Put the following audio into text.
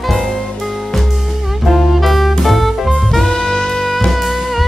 (no speech)